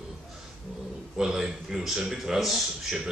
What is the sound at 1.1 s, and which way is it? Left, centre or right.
A man's voice, centre.